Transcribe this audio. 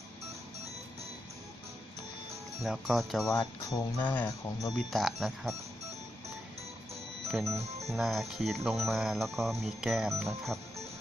แล้วก็จะวาดโครงหน้าของโนบิตะนะครับ เป็นหน้าขีดลงมาแล้วก็มีแก้มนะครับ